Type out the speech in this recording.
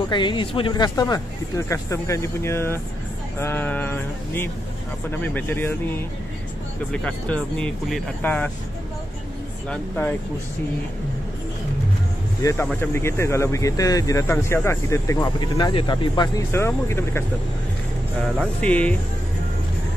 Kan yang ini semua dia boleh custom lah. Kita customkan dia punya ni apa namanya, material ni. Kita boleh custom ni kulit atas, lantai, kursi. Dia tak macam beli kereta. Kalau beli kereta dia datang siap dah, kita tengok apa kita nak je. Tapi bas ni semua kita boleh custom. Langsir.